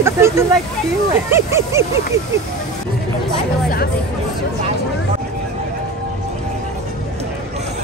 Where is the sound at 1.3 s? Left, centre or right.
Centre.